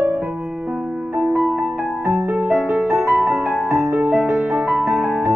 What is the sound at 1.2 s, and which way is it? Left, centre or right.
Music, right.